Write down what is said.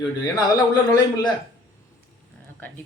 ஏன்னா அதெல்லாம் உள்ள நுழையும் இல்லை. கண்டிப்பாக.